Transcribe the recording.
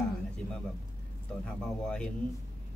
ນະ ຊິມາແບບຕ້ອນຮັບເຮົາ ເພາະວ່າເຫັນ